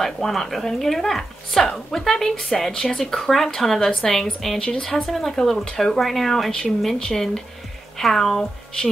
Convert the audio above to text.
Like, why not go ahead and get her that? So, with that being said, she has a crap ton of those things, and she just has them in like a little tote right now, and she mentioned how she